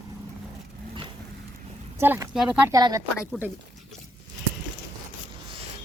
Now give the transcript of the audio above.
चला, त्या बी काटक्या लागल्यात पडाय कुठे बी.